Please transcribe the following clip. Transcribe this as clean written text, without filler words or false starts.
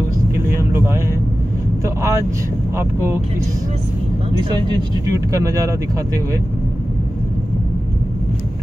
उसके लिए हम लोग आए हैं। तो आज आपको इस रिसर्च इंस्टीट्यूट का नज़ारा दिखाते हुए।